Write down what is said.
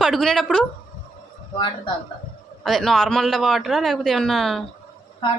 పడుకునేటప్పుడు? వాటర్ తాగుతా. అదే నార్మల్ వాటరా లేకపోతే ఏమన్నా? హాట్.